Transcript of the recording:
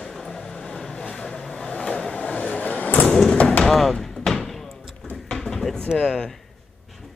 It's.